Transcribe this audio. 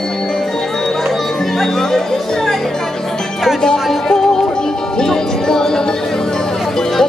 Куда уходит детство?